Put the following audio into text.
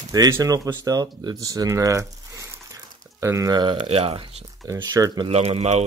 Deze nog besteld. Dit is een shirt met lange mouwen.